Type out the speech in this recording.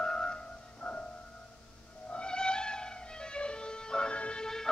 (no speech)